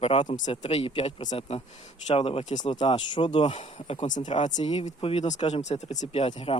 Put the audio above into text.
Препаратом це 3,5% щавлева кислота. Щодо концентрації, відповідно, скажімо, це 35 грам.